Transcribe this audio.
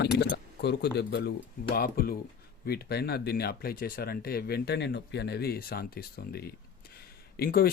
కొరుకు దెబ్బలు, వాపులు వీటిపైన దీన్ని అప్లై చేశారంటే వెంటనే నొప్పి అనేది శాంతిస్తుంది. ఇంకో.